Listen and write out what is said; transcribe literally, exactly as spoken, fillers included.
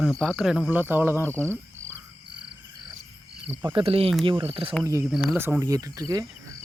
நாங்கள் பார்க்குற இடம் ஃபுல்லாக தவளை தான் இருக்கும். பக்கத்துலேயே எங்கேயோ ஒரு இடத்துல சவுண்டு கேட்குது, நல்ல சவுண்டு கேட்டுட்ருக்கு.